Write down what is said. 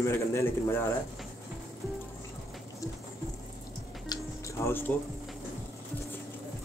मेरे गंदे हैं लेकिन मज़ा आ रहा है। खाओ उसको।